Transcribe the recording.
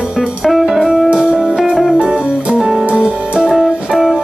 (no speech)